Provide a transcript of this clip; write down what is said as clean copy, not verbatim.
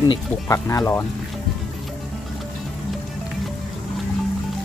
คนิคปลูกผักหน้าร้อน